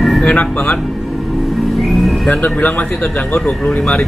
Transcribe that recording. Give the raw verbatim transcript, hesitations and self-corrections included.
Enak banget dan terbilang masih terjangkau dua puluh lima ribu.